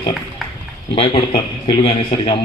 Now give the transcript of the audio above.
భయపడతారు తెలుగు అనేసరికి.